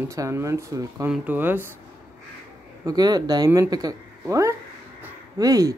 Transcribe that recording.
Enchantments will come to us. Okay, diamond pickaxe. What? Wait.